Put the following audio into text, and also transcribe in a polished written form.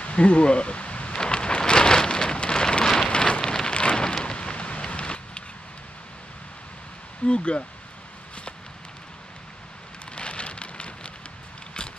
Uga. Uga.